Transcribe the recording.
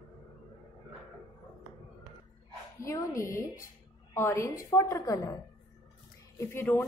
You need orange watercolor. If you don't